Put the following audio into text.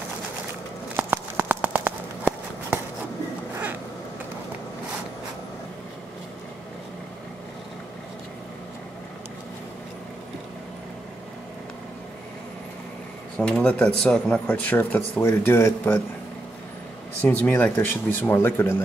So I'm going to let that soak. I'm not quite sure if that's the way to do it, but it seems to me like there should be some more liquid in there.